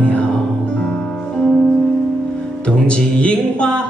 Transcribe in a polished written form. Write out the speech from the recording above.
东京樱花。